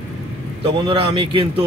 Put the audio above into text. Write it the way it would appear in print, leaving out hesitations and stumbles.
তো বন্ধুরা, আমি কিন্তু